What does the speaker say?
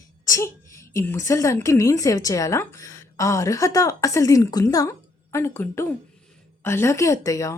ఛీ, ఈ ముసల్దానికి నేను సేవ చేయాలా? ఆ అర్హత అసలు దీనికి ఉందా అనుకుంటూ, అలాగే అత్తయ్య.